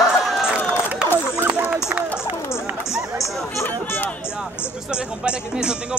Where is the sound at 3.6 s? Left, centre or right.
Left.